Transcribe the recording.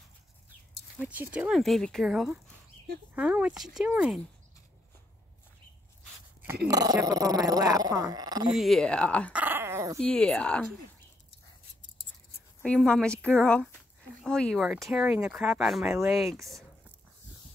What you doing, baby girl? Huh? What you doing? You're gonna jump up on my lap, huh? Yeah. Yeah. Are you mama's girl? Oh, you are tearing the crap out of my legs.